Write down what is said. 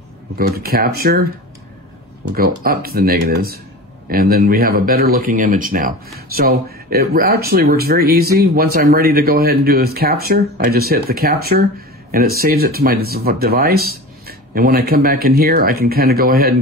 We'll go to capture, we'll go up to the negatives, and then we have a better looking image now. So it actually works very easy. Once I'm ready to go ahead and do a capture, I just hit the capture and it saves it to my device. And when I come back in here, I can kind of go ahead and